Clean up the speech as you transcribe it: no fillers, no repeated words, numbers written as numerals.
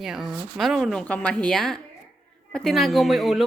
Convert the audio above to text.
Niya, oh. Marunong ka mahiya. Pati tinago mo yung ulo.